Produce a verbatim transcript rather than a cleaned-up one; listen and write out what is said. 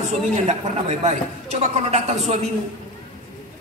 Suaminya tidak pernah baik-baik. Coba kalau datang suamimu.